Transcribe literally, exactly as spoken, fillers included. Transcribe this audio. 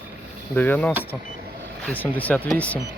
дев'яносто, вісімдесят вісім.